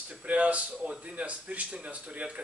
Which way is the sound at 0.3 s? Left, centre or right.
Right.